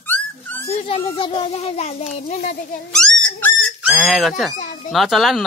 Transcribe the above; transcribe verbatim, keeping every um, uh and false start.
सुटमा जन्माउँदाखेरि हामीलाई हेर्नु नदिएको। ए गर्छ, नचला न।